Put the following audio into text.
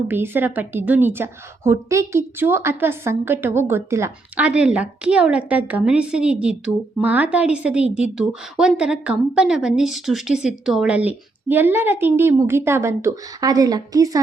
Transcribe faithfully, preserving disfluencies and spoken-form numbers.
ಬೇಸರಪಟ್ಟಿದ್ದು ನಿಜ. ಹೊಟ್ಟೆ ಕಿಚ್ಚೋ ಅಥವಾ ಸಂಕಟವೋ ಗೊತ್ತಿಲ್ಲ, ಆದರೆ ಲಕ್ಕಿ ಅವಳತ್ತ ಗಮನಿಸದೇ ಇದ್ದಿದ್ದು, ಮಾತಾಡಿಸದೇ ಇದ್ದಿದ್ದು ಒಂಥರ ಕಂಪನವನ್ನೇ ಸೃಷ್ಟಿಸಿತ್ತು ಅವಳಲ್ಲಿ. ಎಲ್ಲರ ತಿಂಡಿ ಮುಗಿತಾ ಬಂತು. ಆದರೆ ಲಕ್ಕಿ.